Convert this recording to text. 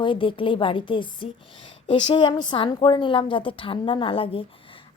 হয়ে দেখলেই বাড়িতে এসেছি। এসেই আমি স্নান করে নিলাম যাতে ঠান্ডা না লাগে।